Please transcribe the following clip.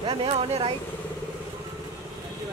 Ma'am, here on your right.